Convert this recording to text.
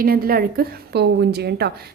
പിന്നെ അതിലഴുക്ക് പോവുകയും ചെയ്യും കേട്ടോ.